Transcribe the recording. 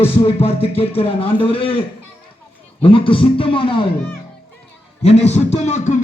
இயேசுவை பார்த்து கேட்கிறான், ஆண்டவரே, உமக்கு சித்தமானால் என்னை சுத்தமாக்கும்.